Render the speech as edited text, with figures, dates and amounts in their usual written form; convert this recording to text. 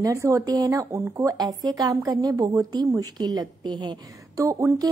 होते हैं ना, उनको ऐसे काम करने बहुत ही मुश्किल लगते हैं। तो उनके